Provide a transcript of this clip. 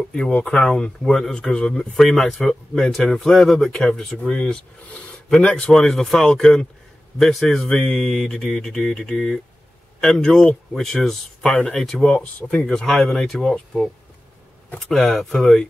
You Will Crown weren't as good as the Freemax for maintaining flavour, but Kev disagrees. The next one is the Falcon. This is the M-Dual, which is firing at 80 watts. I think it goes higher than 80 watts, but for the